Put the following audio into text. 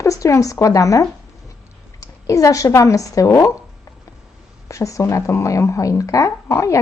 Prostu ją składamy i zaszywamy z tyłu. Przesunę tą moją choinkę. O,